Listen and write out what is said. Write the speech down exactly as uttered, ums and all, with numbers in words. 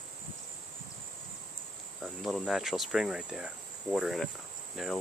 A little natural spring right there. Water in it. No.